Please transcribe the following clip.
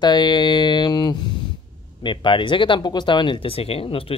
Me parece que tampoco estaba en el TCG, no estoy